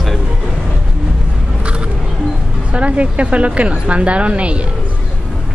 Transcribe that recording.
Ahora sí que fue lo que nos mandaron ellas.